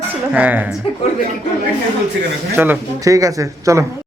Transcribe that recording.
হ্যাঁ। করবে কি করবে। চলো, ঠিক আছে, চলো।